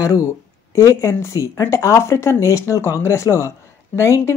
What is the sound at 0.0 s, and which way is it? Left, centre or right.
Speech, left.